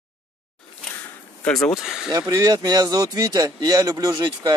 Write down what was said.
Как зовут? Всем привет, меня зовут Витя, и я люблю жить в кайф.